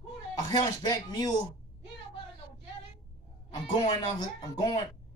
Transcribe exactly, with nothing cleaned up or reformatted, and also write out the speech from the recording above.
A hunchback mule. I'm going over, I'm going.